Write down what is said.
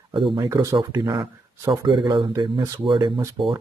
ಅದು ಮೈಕ್ರೋಸಾಫ್ಟಿನ ಸಾಫ್ಟ್ವೇರ್ಗಳಾದಂಥ MS Word, MS Power.